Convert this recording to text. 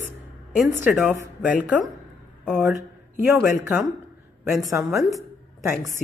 Instead of welcome or you're welcome when someone thanks you.